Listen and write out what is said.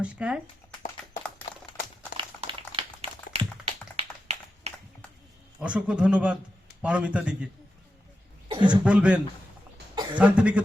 নমস্কার। অসংখ্য ধন্যবাদ পারমিতা দিকে। কিছু বলবেন শান্তিনিকেতন?